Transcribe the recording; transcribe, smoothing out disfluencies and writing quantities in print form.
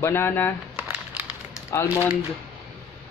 Banana, almond.